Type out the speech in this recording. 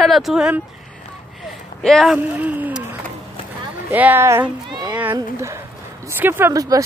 Shout out to him. Yeah. Yeah, and just get from his best.